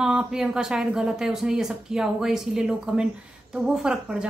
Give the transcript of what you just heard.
हाँ प्रियंका शायद गलत है, उसने ये सब किया होगा इसीलिए लोग कमेंट, तो वो फ़र्क पड़ जाता।